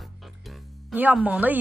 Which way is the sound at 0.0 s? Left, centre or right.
Centre.